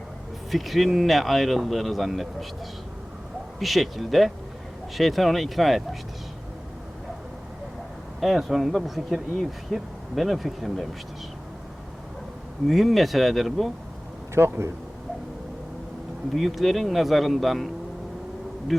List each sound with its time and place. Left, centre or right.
0.5 s speech: centre
3.6 s speech: centre
8.2 s speech: centre
12.6 s speech: centre
14.3 s speech: right
16.3 s speech: centre
18.7 s speech: centre